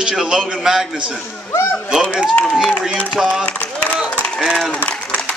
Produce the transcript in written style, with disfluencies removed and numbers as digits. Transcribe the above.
Logan Magnuson. Logan's from Heber, Utah, and